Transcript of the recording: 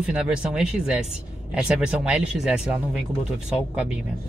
Na versão EXS. Essa é a versão LXS, ela não vem com Bluetooth, só o cabinho mesmo.